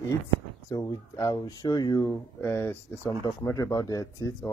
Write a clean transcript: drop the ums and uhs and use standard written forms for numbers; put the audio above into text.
Eat. So I will show you some documentary about their teeth.